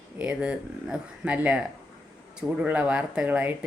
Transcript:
ഏത് നല്ല ചൂടുള്ള വാർത്തകളായിട്ട്.